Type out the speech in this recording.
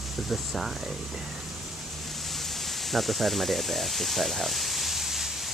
The side. Not the side of my dad's ass, the side of the house.